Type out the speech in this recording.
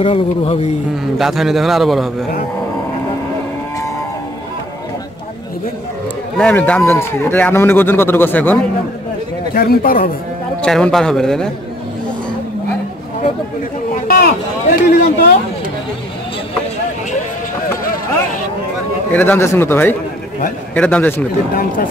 গরু হবে। দাঁত হয়নি, দেখুন আরো বড় হবে। না এমনি দাম জানছি। এটা আনুমানিক ওজন কতটুকু আছে এখন? 4 মণ পার হবে। 4 মণ পার হবে, তাই না? এটার দাম চাচ্ছেন কত ভাই? এটার দাম চাচ্ছেন কত?